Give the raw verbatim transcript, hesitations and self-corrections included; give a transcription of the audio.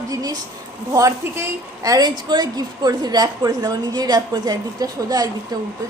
জিনিস ঘর থেকেই অ্যারেঞ্জ করে গিফট করেছে, র্যাপ করেছে, তারপর নিজেই র্যাপ করেছে, একদিকটা সোজা একদিকটা উল্টো।